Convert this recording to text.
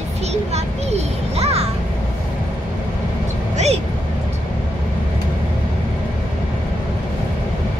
Filma biler. Oi.